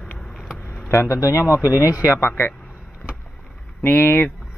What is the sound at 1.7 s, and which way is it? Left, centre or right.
Speech, left.